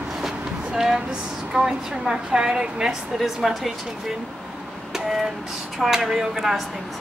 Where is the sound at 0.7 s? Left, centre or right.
Centre.